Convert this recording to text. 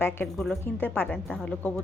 প্যাকেটগুলো কিনতে পারেন, তাহলে কবুতর।